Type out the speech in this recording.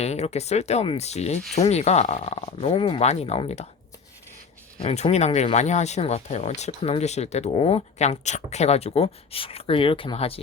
이렇게 쓸데없이 종이가 너무 많이 나옵니다. 종이 낭비를 많이 하시는 것 같아요. 칠판 넘기실 때도 그냥 촥 해가지고 슉 이렇게만 하지.